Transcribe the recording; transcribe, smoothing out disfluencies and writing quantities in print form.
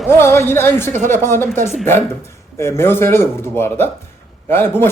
Ona rağmen yine en yüksek hasar yapanlardan bir tanesi bendim. Meoter'e de vurdu bu arada. Yani bu maç.